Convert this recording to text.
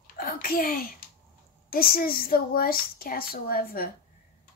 Okay. This is the worst castle ever.